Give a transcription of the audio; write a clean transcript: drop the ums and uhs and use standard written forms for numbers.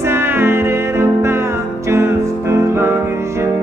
Excited about, just as long as you.